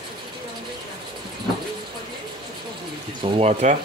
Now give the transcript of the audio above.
Some water.